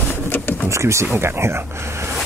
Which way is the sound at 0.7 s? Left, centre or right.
Right.